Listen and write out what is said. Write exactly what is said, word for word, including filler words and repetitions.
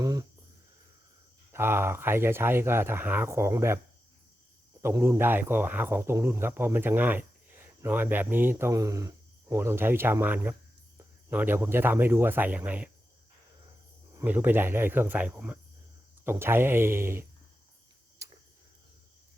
ถ้าใครจะใช้ก็ถ้าหาของแบบ ตรงรุ่นได้ก็หาของตรงรุ่นครับเพราะมันจะง่าย เนาะแบบนี้ต้อง โหต้องใช้วิชามารครับ เนาะเดี๋ยวผมจะทำให้ดูว่าใส่ยังไง ไม่รู้ไปไหนแล้วไอ้เครื่องใส่ผมอะ ต้องใช้ไอ้